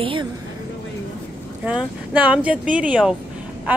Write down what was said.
Damn. Huh? No, I'm just video.